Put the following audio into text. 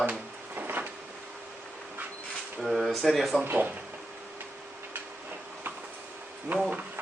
Серія Фантом. Ну,